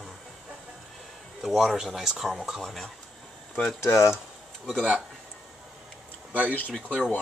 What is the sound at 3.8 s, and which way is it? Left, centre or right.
Speech, left.